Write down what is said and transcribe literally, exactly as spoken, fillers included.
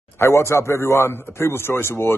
Hey, what's up, everyone? The People's Choice Awards.